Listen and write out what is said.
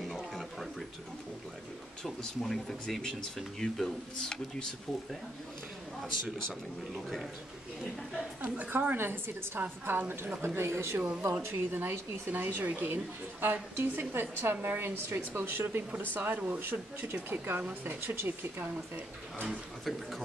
Not inappropriate to import labour. Talked this morning of exemptions for new builds. Would you support that? That's certainly something we'd look at. A coroner has said it's time for Parliament to look at the issue of voluntary euthanasia again. Do you think that Marion Street's bill should have been put aside, or should you have kept going with that? Should she have kept going with that? I think the